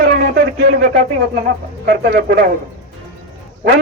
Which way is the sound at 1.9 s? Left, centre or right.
Right.